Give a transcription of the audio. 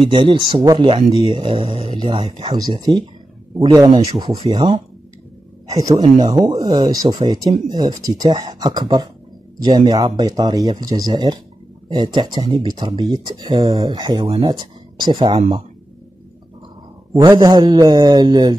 بدليل الصور اللي عندي اللي راهي في حوزتي واللي رانا نشوفوا فيها، حيث أنه سوف يتم افتتاح أكبر جامعة بيطرية في الجزائر تعتني بتربية الحيوانات بصفة عامة. وهذا.